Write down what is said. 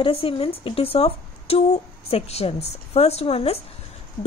Heresy means it is of two sections. First one is